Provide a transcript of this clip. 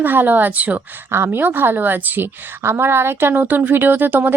ভালো আছো, আমিও ভালো আছি। আমার আর একটা নতুন ভিডিওতে তোমাদের।